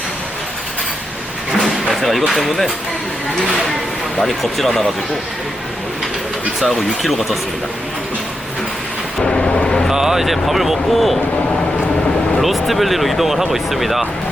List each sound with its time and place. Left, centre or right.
1.6 s speech: centre
4.2 s speech: centre
6.6 s speech: centre
9.2 s vehicle: left
9.9 s speech: centre
12.4 s speech: centre